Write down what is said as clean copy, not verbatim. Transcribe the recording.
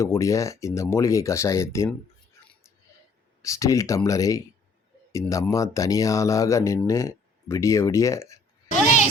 கூடிய இந்த மூலிகை கஷாயத்தின் ஸ்டீல் டம்ளரை இந்த அம்மா தனியாளாக நின்று விடிய விடிய.